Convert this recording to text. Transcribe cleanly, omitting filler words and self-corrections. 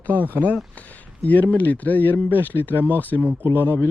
Tankına 20 litre, 25 litre maksimum kullanabilir.